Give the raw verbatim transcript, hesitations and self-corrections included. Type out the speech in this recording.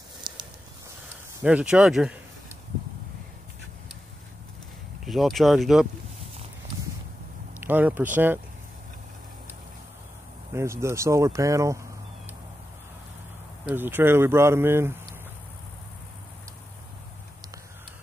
There's a charger. She's all charged up, hundred percent. There's the solar panel. There's the trailer we brought them in.